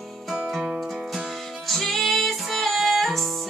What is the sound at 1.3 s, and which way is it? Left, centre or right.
Music, centre.